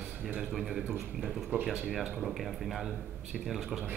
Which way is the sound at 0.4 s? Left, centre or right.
Centre.